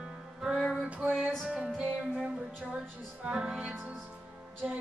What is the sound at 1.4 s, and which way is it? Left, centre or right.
Music, centre.